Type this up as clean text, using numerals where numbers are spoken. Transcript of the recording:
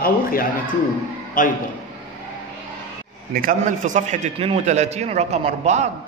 Auch يعني too أيضا. نكمل في صفحة 32 رقم 4.